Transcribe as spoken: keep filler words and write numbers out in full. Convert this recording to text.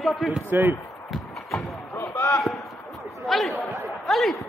Good save. Ali! Ali!